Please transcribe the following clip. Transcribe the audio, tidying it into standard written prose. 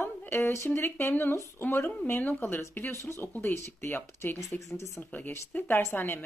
Şimdilik memnunuz. Umarım memnun kalırız. Biliyorsunuz okul değişikliği yaptık. Ceylin 8. sınıfa geçti. Dershane.